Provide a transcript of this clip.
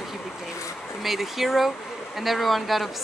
He made a hero, and everyone got obsessed.